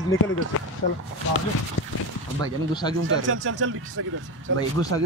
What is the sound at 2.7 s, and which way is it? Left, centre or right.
Speech, centre.